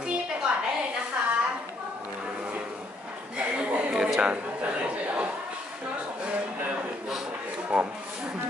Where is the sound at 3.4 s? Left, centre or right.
Centre.